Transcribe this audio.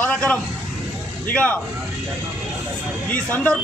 బాధాకరం. ఇక ఈ సందర్భ.